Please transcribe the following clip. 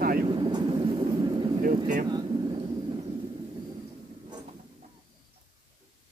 Saiu. Deu tempo.